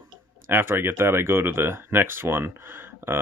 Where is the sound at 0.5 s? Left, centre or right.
Right.